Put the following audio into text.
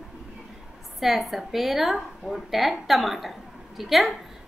स सपेरा और ट टमाटर, ठीक है।